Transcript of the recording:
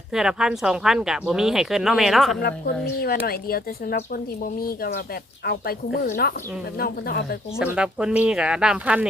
เทื่อละพันสองพันกะบ่มีให้ขึ้นเนาะแม่เนาะ สำหรับคนมีว่าหน่อยเดียวแต่สำหรับคนที่บ่มีก็ว่าแบบเอาไปคู่มือเนาะแบบน้องเพิ่นต้องเอาไปคู่มือ สำหรับคนมีกะด้ามพัน